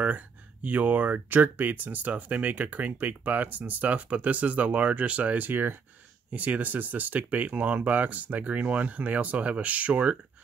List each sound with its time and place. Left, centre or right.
0.0 s speech: right